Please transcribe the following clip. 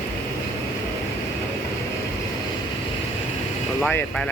รถ101ไป